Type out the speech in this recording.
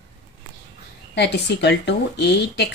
That is equal to 8x.